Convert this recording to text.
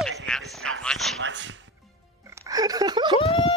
This map so much.